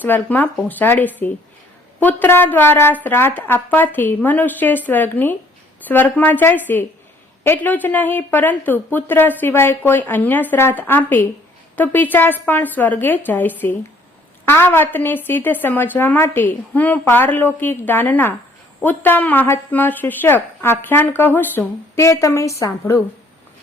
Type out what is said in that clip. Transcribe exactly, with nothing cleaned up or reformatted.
સ્વર્ગમાં પહોંચાડે છે. પુત્ર દ્વારા શ્રાદ્ધ આપવાથી મનુષ્ય સ્વર્ગની સ્વર્ગમાં જાય છે. એટલું જ નહીં, પરંતુ પુત્ર સિવાય કોઈ અન્ય શ્રાદ્ધ આપે તો પિશાચ પણ સ્વર્ગે જાય છે. આ વાતને સિદ્ધ સમજવા માટે હું પારલૌકિક દાનના ઉત્તમ મહાત્મ્ય સૂચક આખ્યાન કહું છું, તે તમે સાંભળો.